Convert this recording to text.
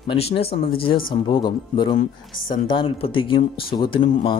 മനുഷ്യനെ സംബന്ധിച്ച് സംഭോഗം വെറും സന്താനോൽപ്പത്തിക്കും സുഖത്തിനും